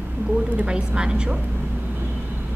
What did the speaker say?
Go to device manager.